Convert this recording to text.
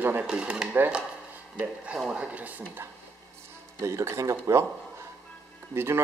전에 구입했는데 네, 사용을 하기로 했습니다. 네, 이렇게 생겼고요. 미즈노.